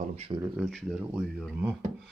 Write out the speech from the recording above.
Bakalım şöyle ölçüleri uyuyor mu?